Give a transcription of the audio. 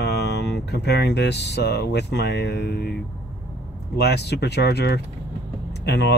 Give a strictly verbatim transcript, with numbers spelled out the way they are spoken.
Um, comparing this uh, with my last supercharger and all.